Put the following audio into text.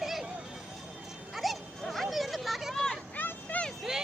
అరే, ఎందుకు లాగేస్తున్నారు?